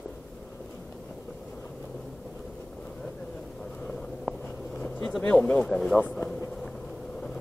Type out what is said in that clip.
其实这边我没有感觉到酸。